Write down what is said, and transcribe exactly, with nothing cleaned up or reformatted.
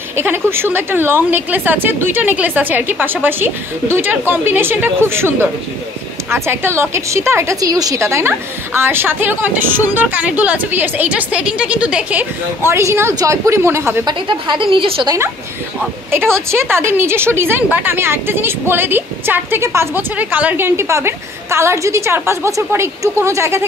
এখানে খুব সুন্দর একটা লং নেকলেস আছে, দুইটা নেকলেস আছে আর কি পাশাপাশি, দুইটার কম্বিনেশনটা খুব সুন্দর। আচ্ছা, একটা লকেট সীতা আর একটা হচ্ছে ইউ সীতা, তাই না? আর সাথে এরকম একটা সুন্দর কানের দুল আছে ভিউয়ার্স। এইটার সেটিংটা কিন্তু দেখে অরিজিনাল জয়পুরি মনে হবে, বাট এটা ভাইদের নিজস্ব, তাই না? এটা হচ্ছে তাদের নিজস্ব ডিজাইন। বাট আমি আরেকটা জিনিস বলে দিই, চার থেকে পাঁচ বছরের কালার গ্যারান্টি পাবেন। কালার যদি চার পাঁচ বছর পরে একটু কোনো জায়গা থেকে